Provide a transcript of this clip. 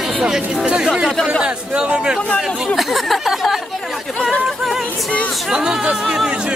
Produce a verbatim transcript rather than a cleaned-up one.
Сергій принесли, а ви А ну за слідуючий.